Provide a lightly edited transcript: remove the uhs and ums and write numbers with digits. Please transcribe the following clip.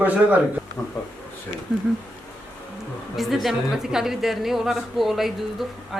Biz de Demokratik Alevi Derneği olarak bu olayı duyduk.